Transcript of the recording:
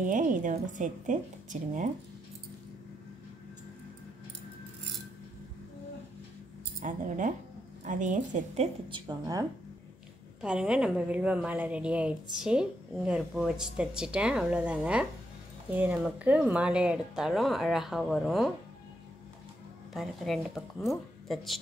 இதோடு சேர்த்து தைச்சிடுங்க. அதோட அதையும் சேர்த்து தைச்சிக்கோங்க. பாருங்கள், நம்ம வில்வ மாலை ரெடி ஆயிடுச்சு. இங்கே ஒரு பூ வச்சு தைச்சிட்டேன், அவ்வளோதாங்க. இது நமக்கு மாலை எடுத்தாலும் அழகாக வரும். பாருங்கள், ரெண்டு பக்கமும் தைச்சிட்டோம்.